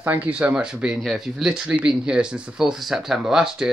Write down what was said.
Thank you so much for being here. If you've literally been here since the 4th of September last year,